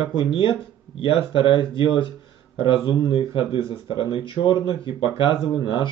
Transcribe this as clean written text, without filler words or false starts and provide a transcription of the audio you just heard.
Какой нет, я стараюсь делать разумные ходы со стороны черных и показываю, на